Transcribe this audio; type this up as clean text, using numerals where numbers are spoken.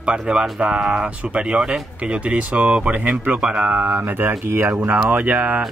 Par de baldas superiores que yo utilizo, por ejemplo, para meter aquí alguna olla,